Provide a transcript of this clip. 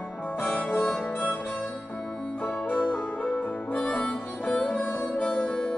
(no speech)